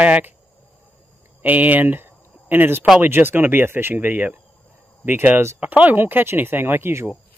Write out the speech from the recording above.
Kayak, and it is probably just going to be a fishing video because I probably won't catch anything like usual.